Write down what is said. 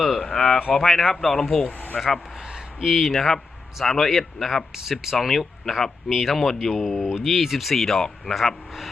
ขออภัยนะครับ ดอกลำโพงนะครับ E นะครับ300S นะครับ 12 นิ้วนะครับ มีทั้งหมดอยู่ 24 ดอกนะครับ